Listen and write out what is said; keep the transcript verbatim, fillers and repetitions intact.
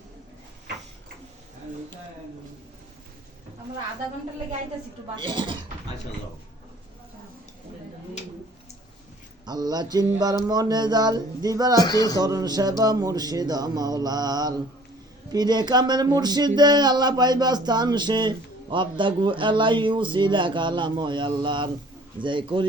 আমরা আধা ঘন্টার লেগে আইতাছি একটু বাসায়। আচ্ছা যাও। আল্লাহ চিনবার মনে যার দিবারাতি চরণ সেবা মুর্শিদ মাওলার। পীরে কামের মুর্শিদে আল্লাহ পাইবা স্থান সে অবদাগু এলাই উসিলা কালাম আল্লাহর। যে করি।